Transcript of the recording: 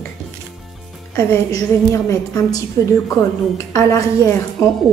Je vais venir mettre un petit peu de colle donc à l'arrière, en haut.